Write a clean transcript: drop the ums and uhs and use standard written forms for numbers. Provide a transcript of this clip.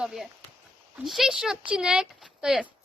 Dzisiejszy odcinek to jest